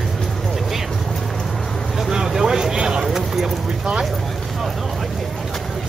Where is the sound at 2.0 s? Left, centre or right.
Centre.